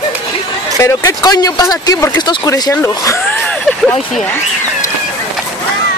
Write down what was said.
Pero ¿qué coño pasa aquí? ¿Por qué está oscureciendo? Ay, sí, ¿eh?